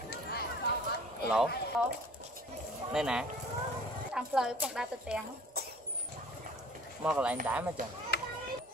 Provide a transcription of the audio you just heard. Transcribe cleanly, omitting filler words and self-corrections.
ហឡូនៅណា? តាមផ្លូវផងដើរទៅផ្ទះ។ មកកន្លែងដែរមកចឹង។